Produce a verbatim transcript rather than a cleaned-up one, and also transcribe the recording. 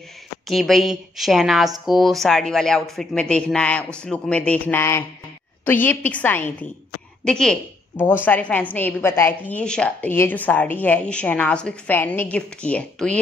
कि भाई शहनाज को साड़ी वाले आउटफिट में देखना है, उस लुक में देखना है। तो ये पिक्स आई थी। देखिए, बहुत सारे फैंस ने ये भी बताया कि ये ये जो साड़ी है ये शहनाज को एक फ़ैन ने गिफ्ट की है, तो ये।